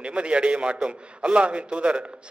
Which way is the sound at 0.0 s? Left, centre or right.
Right.